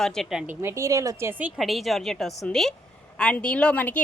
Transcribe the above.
Georgette అండి. Material వచ్చేసి khadi georgette వస్తుంది. అండ్ దీనిలో మనకి